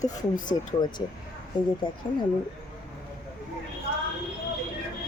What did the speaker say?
Full set হয়েছে। এই যে দেখেন আমি।